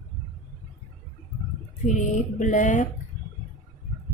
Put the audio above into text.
फिर एक ब्लैक।